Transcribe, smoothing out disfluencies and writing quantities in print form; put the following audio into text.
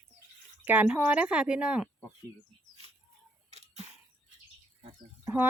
การห่อเด้อค่ะพี่น้อง ห่อ